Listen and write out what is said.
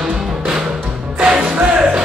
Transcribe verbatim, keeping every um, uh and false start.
Ich will!